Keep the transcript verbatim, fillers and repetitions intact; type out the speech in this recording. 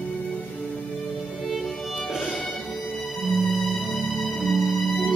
(no speech)